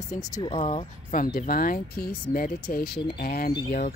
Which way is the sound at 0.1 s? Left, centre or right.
Centre.